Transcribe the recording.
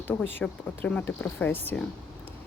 Того, щоб отримати професію.